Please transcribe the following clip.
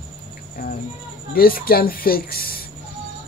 And this can fix.